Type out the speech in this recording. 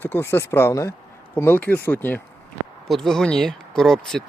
Все справне, помилки відсутні. По двигуні, коробці.